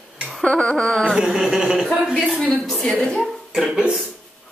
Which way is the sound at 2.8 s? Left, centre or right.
Centre.